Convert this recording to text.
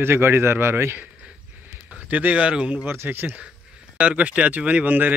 यो चाहिँ गढी दरबार हो है, त्यतै गएर घुम्नुपर्छ एकछिन। अर्को स्ट्याचु पनि बन्दै।